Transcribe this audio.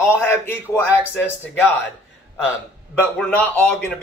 All have equal access to God, but we're not all going to